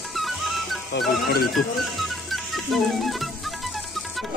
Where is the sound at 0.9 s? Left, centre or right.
Left.